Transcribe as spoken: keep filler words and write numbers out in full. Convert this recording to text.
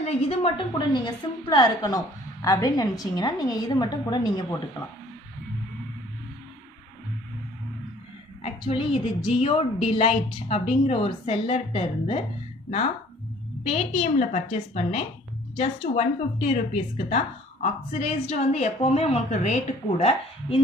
இல்லை இது மட்டும் கூட நீங்கள் சிம்பிளாக இருக்கணும் அப்படின்னு நினச்சிங்கன்னா நீங்கள் இது மட்டும் கூட நீங்கள் போட்டுக்கலாம். ஆக்சுவலி இது ஜியோ டிலைட் அப்படிங்கிற ஒரு செல்லர்கிட்ட இருந்து நான் பேடிஎம்மில் பர்ச்சேஸ் பண்ணேன். Just one fifty ருபீஸ்க்கு தான். ஆக்சிடைஸ்டு வந்து எப்போவுமே உங்களுக்கு ரேட்டு கூட.